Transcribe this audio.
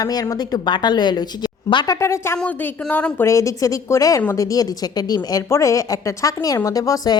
আমি এর মধ্যে একটু বাটার লয়ে লইছি। বাটাটারে চামচ দিয়ে একটু নরম করে এদিক সেদিক করে এর মধ্যে দিয়ে দিচ্ছি একটা ডিম। এরপরে একটা ছাঁকনি এর মধ্যে বসে।